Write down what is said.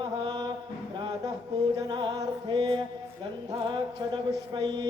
प्रातः पूजनार्थे गन्धाक्षतपुष्पैः।